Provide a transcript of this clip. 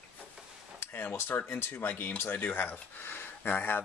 And we'll start into my games that I do have. And I have